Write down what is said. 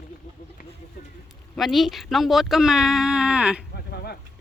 วันนี้น้องโบ๊ทก็มา มามา